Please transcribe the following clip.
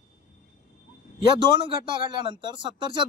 या दोन घटना घडल्यानंतर 70च्या.